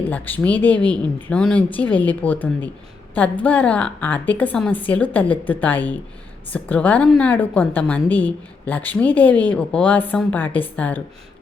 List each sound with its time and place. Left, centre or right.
0.1 s a woman's voice: centre